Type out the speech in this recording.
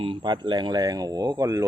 พัดแรงๆโอ้โหก็หล่น